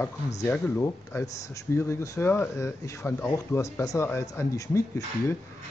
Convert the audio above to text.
Sehr gelobt als Spielregisseur. Ich fand auch, du hast besser als Andi Schmid gespielt.